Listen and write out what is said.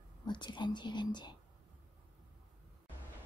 모찌 간질간질.